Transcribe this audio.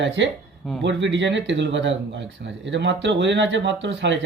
আছে বরফি ডিজাইনের তেঁতুল পাতা কালেকশন আছে। এটা মাত্র ওজন আছে মাত্র 4.5।